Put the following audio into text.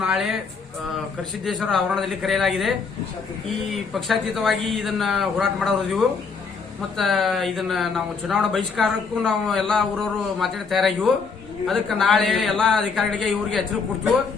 ನಾಳೆ ಕರಿಸಿದ್ದೇಶ್ವರ ಆವರಣದಲ್ಲಿ ಕರೆಯಲಾಗಿದೆ. ಈ ಪಕ್ಷಾತೀತವಾಗಿ ಇದನ್ನ ಹೋರಾಟ ಮಾಡೋರು ಮತ್ತು ಇದನ್ನ ನಾವು ಚುನಾವಣಾ ಬಹಿಷ್ಕಾರಕ್ಕೂ ನಾವು ಎಲ್ಲ ಊರವರು ಮಾತಾಡಿ ತಯಾರಾಗಿವು. ಅದಕ್ಕೆ ನಾಳೆ ಎಲ್ಲ ಅಧಿಕಾರಿಗಳಿಗೆ ಇವರಿಗೆ ಎಚ್ಚರಿಕೆ ಕೊಡ್ತೀವಿ.